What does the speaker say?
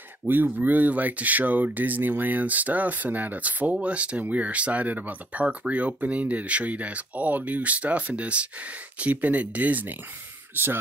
We really like to show Disneyland stuff and at its fullest, and we are excited about the park reopening to show you guys all new stuff and just keeping it Disney. So.